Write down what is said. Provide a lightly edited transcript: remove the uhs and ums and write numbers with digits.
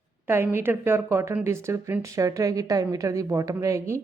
2.5 metre pure cotton digital print shirt رہے گی، 2.5 metre the bottom رہے گی۔